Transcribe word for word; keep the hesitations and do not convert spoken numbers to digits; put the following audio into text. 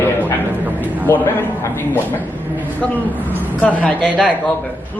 หมดไหมถามจริงหมดไหม ก็ ก็หายใจได้ก็แบบ